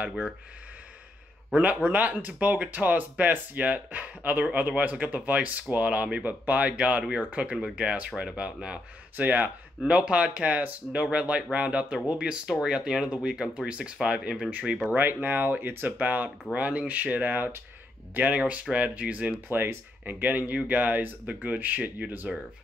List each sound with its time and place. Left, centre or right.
1.6 s speech: right
9.1 s speech: right
9.8 s speech: right
15.0 s speech: right
19.5 s speech: right